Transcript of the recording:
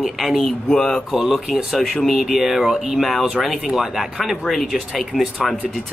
Any work or looking at social media or emails or anything like that. Kind of really just taking this time to